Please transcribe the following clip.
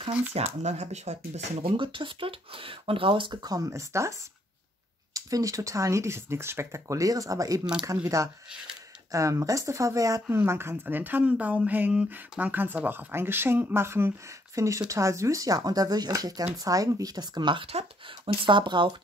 Kannst. Ja, und dann habe ich heute ein bisschen rumgetüftelt und rausgekommen ist das. Finde ich total niedlich. Ist nichts Spektakuläres, aber eben man kann wieder Reste verwerten, man kann es an den Tannenbaum hängen, man kann es aber auch auf ein Geschenk machen. Finde ich total süß. Ja, und da würde ich euch jetzt gerne zeigen, wie ich das gemacht habe. Und zwar braucht